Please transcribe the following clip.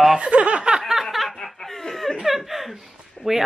Off. We